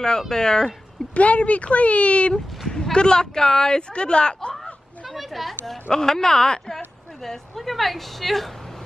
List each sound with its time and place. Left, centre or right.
0.3 s speech: centre
1.1 s speech: left
2.7 s speech: left
5.1 s a woman's voice: centre
5.9 s speech: centre
7.2 s a woman's voice: centre